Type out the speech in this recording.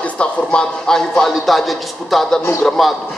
Está formado, a rivalidade é disputada no gramado.